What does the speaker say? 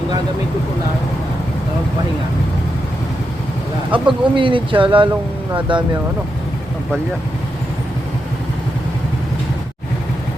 Kung gagamitin ko na, sa magpahinga. Wala. Ah, pag uminit siya, lalong nadami ang ano, ang palya.